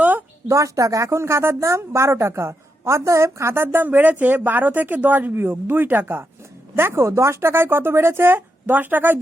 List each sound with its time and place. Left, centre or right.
0.0 s a sound: right
0.4 s a woman's voice: right
3.5 s speech: right